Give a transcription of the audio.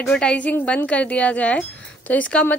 Advertising बंद कर दिया जाए तो इसका मतलब।